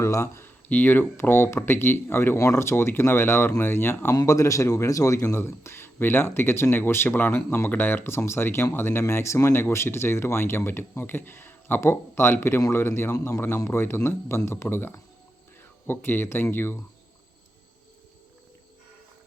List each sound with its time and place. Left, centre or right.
0.0 s speech: left
0.4 s a man's voice: left
4.1 s a man's voice: left